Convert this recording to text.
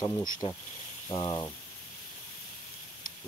Потому что.